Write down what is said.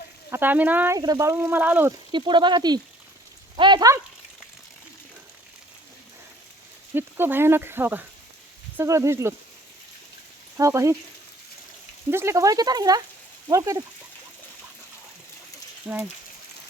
आता आम्ही ना इकडे बाळू मामाला आलो होत. ती पुढं बघा ती. ए थांब, इतकं भयानक. हो का, सगळं भिजलो. हो का, ही दिसले का? ओळखीत नाही ना? ओळखीत नाही.